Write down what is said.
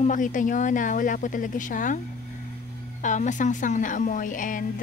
Makita nyo na wala po talaga siyang masangsang na amoy and